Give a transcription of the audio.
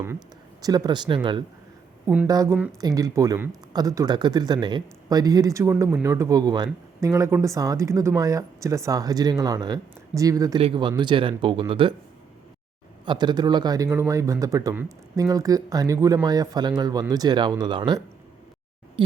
ചില പ്രശ്നങ്ങൾ ഉണ്ടാകും എങ്കിൽ പോലും അത് തുടക്കത്തിൽ തന്നെ പരിഹരിച്ചുകൊണ്ട് മുന്നോട്ട് പോകുവാൻ നിങ്ങളെക്കൊണ്ട് സാധിക്കുന്നതുമായ ചില സാഹചര്യങ്ങളാണ് ജീവിതത്തിലേക്ക് വന്നു ചേരാൻ പോകുന്നത്. അത്തരത്തിലുള്ള കാര്യങ്ങളുമായി ബന്ധപ്പെട്ടും നിങ്ങൾക്ക് അനുകൂലമായ ഫലങ്ങൾ വന്നു ചേരാവുന്നതാണ്.